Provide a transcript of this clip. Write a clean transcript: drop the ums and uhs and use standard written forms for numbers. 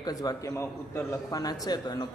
એક જ વાક્યમાં ઉત્તર લખવાના છે, તો એનો.